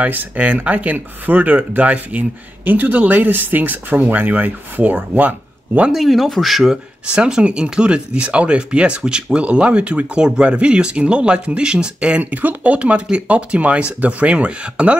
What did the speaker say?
Guys, and I can further dive into the latest things from One UI 4.1. One thing we know for sure, Samsung included this AutoFPS, which will allow you to record brighter videos in low light conditions, and it will automatically optimize the frame rate. Another